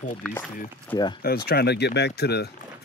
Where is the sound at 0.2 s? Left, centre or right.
Centre.